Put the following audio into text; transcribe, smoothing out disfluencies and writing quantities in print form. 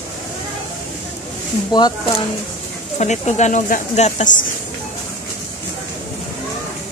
Buhat ko ang palit ko gano gatas.